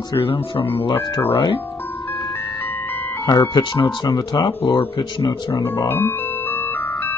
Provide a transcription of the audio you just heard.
Through them from left to right. Higher pitch notes are on the top, lower pitch notes are on the bottom.